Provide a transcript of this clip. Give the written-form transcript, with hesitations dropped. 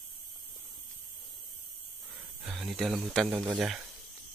Nah, ini dalam hutan teman-teman ya.